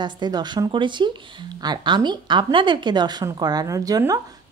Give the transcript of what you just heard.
আস্তে দর্শন করেছি, আর আমি আপনাদেরকে দর্শন করানোর জন্য।